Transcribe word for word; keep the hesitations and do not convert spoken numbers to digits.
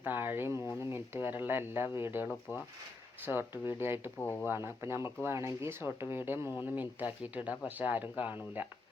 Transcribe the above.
താഴെ മൂന്ന് മിനിറ്റ് വരെയുള്ള എല്ലാ വീഡിയോകളും ഇപ്പോൾ ഷോർട്ട് വീഡിയോ ആയിട്ട് പോവുകയാണ്. അപ്പോൾ നമുക്ക് വേണമെങ്കിൽ ഷോർട്ട് വീഡിയോ മൂന്ന് മിനിറ്റ് ആക്കിയിട്ട് ഇടാം, പക്ഷേ ആരും കാണൂല.